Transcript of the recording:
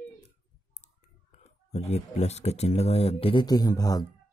और ये प्लस का चिन्ह लगाए। अब दे देते हैं भाग।